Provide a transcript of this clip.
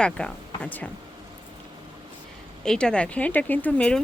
টাকা। আচ্ছা, এইটা দেখেন, এটা কিন্তু মেরুন।